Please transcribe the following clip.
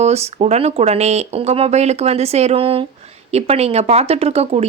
உடனுக்குடனே உங்கள் மொபைலுக்கு வந்து சேரும். இப்போ நீங்கள் பார்த்துட்ருக்கக்கூடிய.